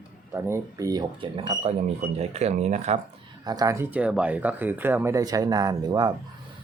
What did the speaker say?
ตอนนี้ปี 67 นะครับ ก็ยังมีคนใช้เครื่องนี้นะครับ อาการที่เจอบ่อยก็คือเครื่องไม่ได้ใช้นานหรือว่า